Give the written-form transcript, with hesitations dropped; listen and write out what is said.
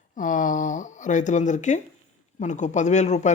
రైతులందరికీ మనకు 10,000 రూపాయలు.